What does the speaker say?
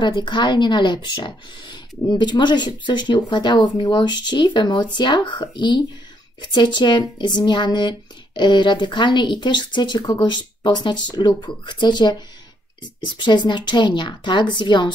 Radykalnie na lepsze. Być może się coś nie układało w miłości, w emocjach i chcecie zmiany radykalnej i też chcecie kogoś poznać lub chcecie z przeznaczenia, tak, związku.